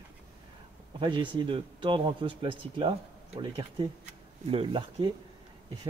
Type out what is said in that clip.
En fait, j'ai essayé de tordre un peu ce plastique là pour l'écarter, l'arquer et faire.